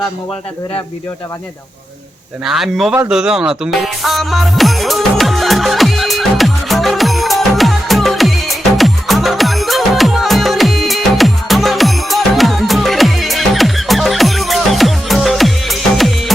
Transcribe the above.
মোবাইলটা ধরে ভিডিওটা বানিয়ে দাও। না, আমি মোবাইল ধরতাম না, তুমি। আমার।